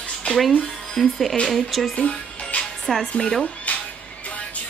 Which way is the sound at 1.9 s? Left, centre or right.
Left.